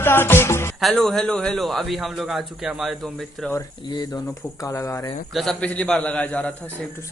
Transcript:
Hello hello hello, अभी हम लोग आ चुके हैं हमारे दो मित्र और ये दोनों फुक्का लगा रहे हैं जैसा पिछली बार लगाया जा रहा था, सेम टू।